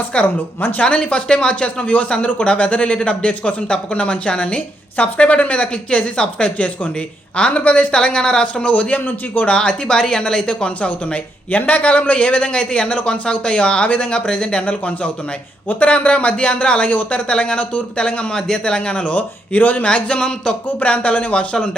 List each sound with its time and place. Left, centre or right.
0.1 s speech: left
4.9 s speech: left
8.6 s speech: left
9.0 s a man's voice: left
9.5 s speech: left
13.8 s speech: left
14.1 s speech: left
18.3 s speech: centre
19.1 s speech: left
19.8 s speech: left
20.8 s speech: left